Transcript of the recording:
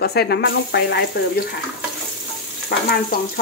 ก็ใส่น้ำมันลงไปหลายเติบอยู่ค่ะ ประมาณ 2 ช้